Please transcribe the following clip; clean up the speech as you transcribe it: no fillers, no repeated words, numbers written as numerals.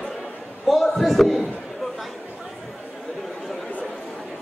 Bo srishti.